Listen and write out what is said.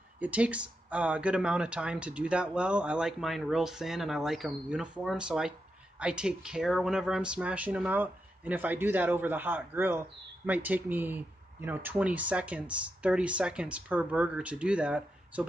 It takes a good amount of time to do that well. I like mine real thin and I like them uniform, so I take care whenever I'm smashing them out. And if I do that over the hot grill, it might take me, 20 seconds, 30 seconds per burger to do that. So.